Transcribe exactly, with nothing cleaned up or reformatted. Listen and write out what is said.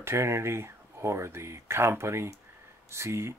Fraternity or the company C.